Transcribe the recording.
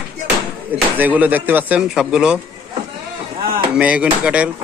যেগুলো দেখতে পাচ্ছেন সবগুলো মেহগনি কাঠের।